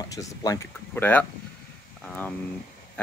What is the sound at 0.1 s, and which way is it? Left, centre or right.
Speech, centre.